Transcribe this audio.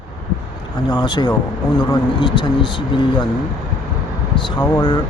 안녕하세요. 오늘은 2021년 4월